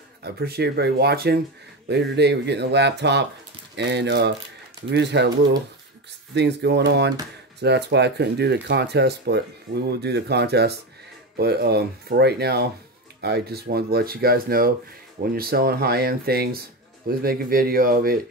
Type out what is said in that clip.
I appreciate everybody watching. Later today, we're getting a laptop, and we just had a little things going on, so that's why I couldn't do the contest, but we will do the contest. But for right now, I just wanted to let you guys know, when you're selling high-end things, please make a video of it.